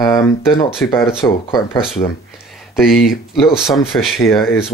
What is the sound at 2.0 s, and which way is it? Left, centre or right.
Speech, centre.